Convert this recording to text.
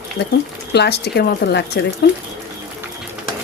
দেখুন প্লাস্টিকের মতো লাগছে, দেখুন।